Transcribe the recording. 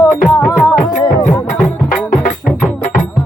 না। তুমি শুধু।